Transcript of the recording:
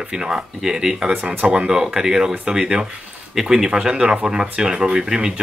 Fino a ieri, adesso non so quando caricherò questo video, e quindi facendo la formazione proprio i primi giorni.